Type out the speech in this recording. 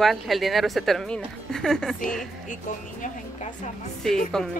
Igual, el dinero se termina. Sí, y con niños en casa más. Sí, con